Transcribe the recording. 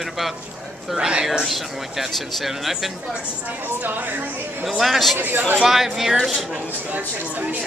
Been about 30 years, something like that since then. And I've been, the last 5 years,